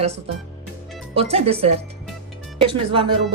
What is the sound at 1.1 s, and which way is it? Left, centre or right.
Speech, centre.